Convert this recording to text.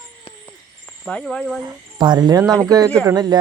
വായു വായു വായു. പരലിനും നമുക്ക് കിട്ടണില്ല.